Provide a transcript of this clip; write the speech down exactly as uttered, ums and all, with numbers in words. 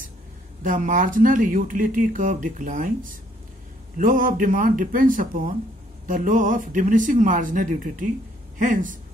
The marginal utility curve declines. Law of demand depends upon the law of diminishing marginal utility. Hence,